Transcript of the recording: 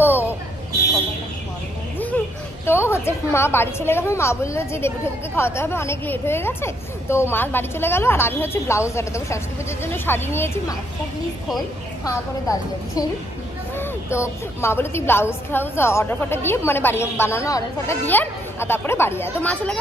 তো হচ্ছে মা বাড়ি চলে গেল। মা বললো যে দেবু ঠেবুকে খাওয়াতে হবে, অনেক লেট হয়ে গেছে। তো মা বাড়ি চলে গেল, আর আমি হচ্ছে ব্লাউজ অর্ডার দেবো। সরস্বতী পুজোর জন্য শাড়ি নিয়েছি, মাছটা প্লিজ খোল, হাঁ করে দাঁড়িয়ে আছি। তো মা বলে তুই ব্লাউজ ফ্লাউজ অর্ডার ফর্ডার দিয়ে, মানে বাড়ি বানানো অর্ডার ফর্ডার দিয়ে আর তারপরে বাড়ি আয়। তো মা চলে গেল।